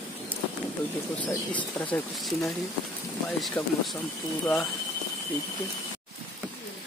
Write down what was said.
तो देखो शायद इस तरह से कुछ सीनरी, बारिश का मौसम पूरा ठीक है।